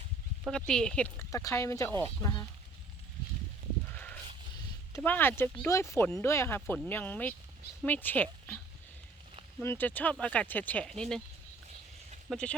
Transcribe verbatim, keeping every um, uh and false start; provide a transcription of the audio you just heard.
ปกติเห็ดตะไคร้มันจะออกนะคะ แต่ว่าอาจจะด้วยฝนด้วยค่ะ ฝนยังไม่ไม่แฉะ มันจะชอบอากาศแฉะๆนิดนึง มันจะชอบ